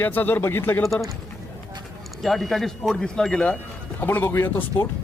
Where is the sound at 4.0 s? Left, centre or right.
Left.